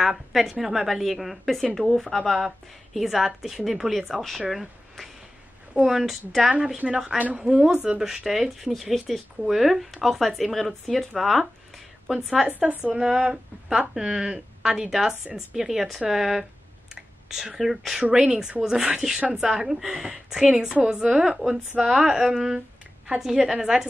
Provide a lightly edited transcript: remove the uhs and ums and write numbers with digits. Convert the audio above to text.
Werde ich mir nochmal überlegen. Bisschen doof, aber wie gesagt, ich finde den Pulli jetzt auch schön. Und dann habe ich mir noch eine Hose bestellt. Die finde ich richtig cool. Auch weil es eben reduziert war. Und zwar ist das so eine Button Adidas inspirierte Trainingshose, wollte ich schon sagen. Trainingshose. Und zwar hat die hier an der Seite